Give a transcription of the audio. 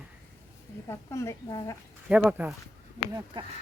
ఈ పక్క ఉంది బాగా. ఏ పక్క? ఈ పక్క.